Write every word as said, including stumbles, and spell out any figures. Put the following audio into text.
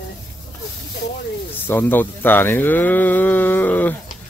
Son đầu ta này.